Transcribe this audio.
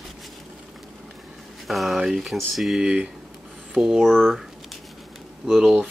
You can see four little